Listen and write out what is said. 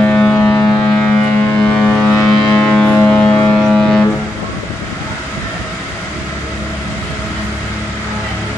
(no speech)